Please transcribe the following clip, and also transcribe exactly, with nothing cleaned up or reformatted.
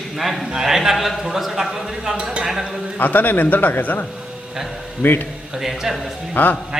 नाही नाही टाकलं, थोडंसं टाकलं तरी चालतं, नाही टाकलं तरी. आता नाही, नंतर टाकायचं ना. काय? मीठ. कधी ह्याच्यात? हां. नाही.